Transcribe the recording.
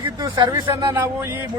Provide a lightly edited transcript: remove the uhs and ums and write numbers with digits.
Service ಅನ್ನ ನಾವು ಈ.